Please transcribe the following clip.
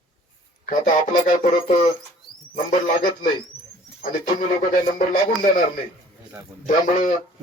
का आता आपला काय परत नंबर लागत नाही आणि तुम्ही लोक काय नंबर लागून देणार नाही, त्यामुळं.